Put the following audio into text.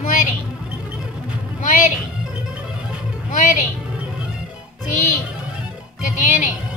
Muere. Muere. Muere. Sí. ¿Qué tiene?